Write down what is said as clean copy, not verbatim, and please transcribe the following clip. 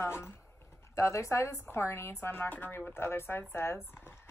The other side is corny, so I'm not going to read what the other side says.